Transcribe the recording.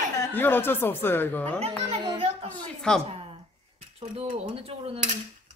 이건 어쩔 수 없어요, 이건. 네. 3. 자, 저도 어느 쪽으로는.